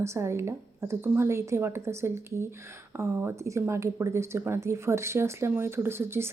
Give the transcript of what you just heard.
साडीला. आता तुम्हाला इथे वाटत असेल की इथे मागे पुढे दिसते, पण आता ही फरशी असल्यामुळे थोडंसं जी.